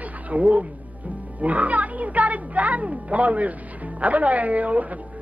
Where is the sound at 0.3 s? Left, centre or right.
Right.